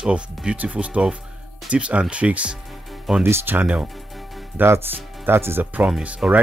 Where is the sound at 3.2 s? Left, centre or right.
Right.